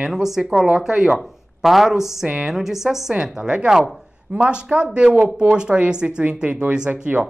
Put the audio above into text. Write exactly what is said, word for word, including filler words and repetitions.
Você coloca aí, ó, para o seno de sessenta. Legal. Mas cadê o oposto a esse trinta e dois aqui, ó?